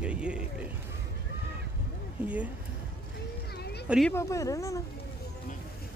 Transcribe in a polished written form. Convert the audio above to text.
ये और ये पापा हिरन है ना।